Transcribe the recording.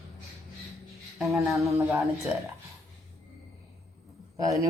എങ്ങനെയാണെന്നൊന്ന് കാണിച്ചു തരാം. അപ്പം അതിന്.